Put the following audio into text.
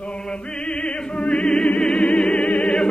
Be free.